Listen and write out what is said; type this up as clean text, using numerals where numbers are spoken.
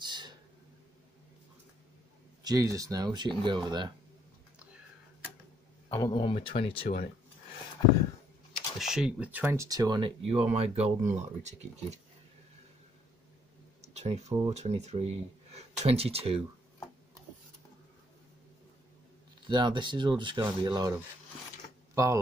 Jesus knows, you can go over there. I want the one with 22 on it. The sheet with 22 on it, you are my golden lottery ticket, kid. 24, 23, 22. Now this is all just going to be a load of bollocks.